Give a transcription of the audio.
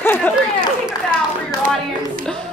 Take a bow for your audience.